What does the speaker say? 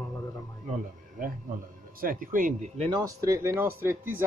Non la verrà mai. Non la vede, eh? Non la vede. Senti, quindi le nostre tisane.